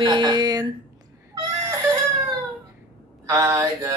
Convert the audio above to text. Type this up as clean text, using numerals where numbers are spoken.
Hai.